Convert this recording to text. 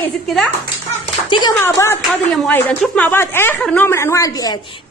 يزيد كده. تيجي مع بعض، حاضر يا مؤيد، هنشوف مع بعض آخر نوع من أنواع البيئات.